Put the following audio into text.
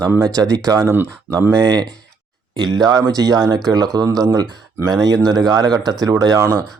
നമ്മെ ചതിക്കാനും നമ്മെ ഇല്ലായ്മ ചെയ്യാനൊക്കെയുള്ള കുതന്ത്രങ്ങൾ മെനയുന്നൊരു കാലഘട്ടത്തിലൂടെയാണ്.